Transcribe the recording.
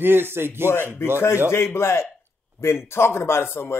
Did say Geechee, but because Jay Black been talking about it so much.